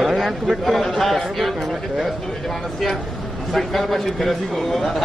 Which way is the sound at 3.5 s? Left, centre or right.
Centre.